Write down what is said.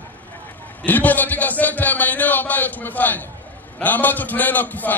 Ipo katika sekta ya maeneo ambayo tumefanya na ambacho tunaenda kukifanya.